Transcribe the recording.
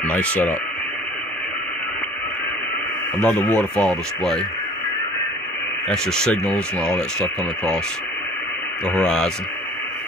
Nice setup. I love the waterfall display. That's your signals and all that stuff coming across the horizon.